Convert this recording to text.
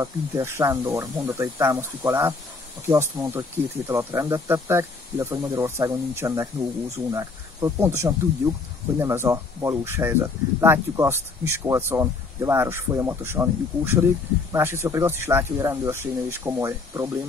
Pintér Sándor mondatait támasztjuk alá, aki azt mondta, hogy 2 hét alatt rendet tettek, illetve hogy Magyarországon nincsenek no-go zónák. Holott pontosan tudjuk, hogy nem ez a valós helyzet. Látjuk azt Miskolcon, hogy a város folyamatosan lyukósodik, másrészt pedig azt is látjuk, hogy a rendőrségnél is komoly problémák.